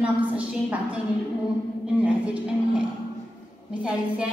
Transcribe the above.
ناقص 20 بعطيني الناتج النهائي. مثال الثاني.